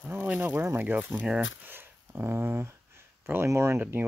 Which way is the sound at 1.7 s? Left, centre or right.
Right.